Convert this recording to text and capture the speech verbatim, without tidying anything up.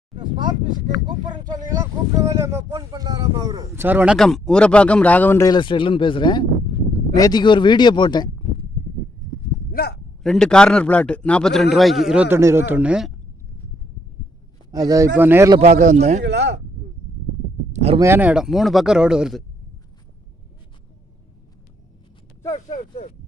ஆஃபீஸுக்கு கூப்பிட்றேன்னு சொன்னீங்களா? கூப்பிடவே இல்லையாம்மா? ஃபோன் பண்ணாராம்மா அவரு. சார் வணக்கம், ஊரப்பாக்கம் ராகவன் ரியல் எஸ்டேட்லேருந்து பேசுகிறேன். நேற்றுக்கு ஒரு வீடியோ போட்டேன், என்ன? ரெண்டு கார்னர் பிளாட்டு நாற்பத்தி ரெண்டு ரூபாய்க்கு, இருபத்தொன்று இருபத்தொன்று. அதை இப்போ நேரில் பார்க்க வந்தேன். சொன்னீங்களா? அருமையான இடம், மூணு பக்கம் ரோடு வருது. சரி சரி சரி.